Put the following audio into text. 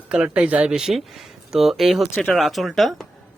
কালারটাই যায় বেশি। তো এই হচ্ছে এটার আঁচলটা।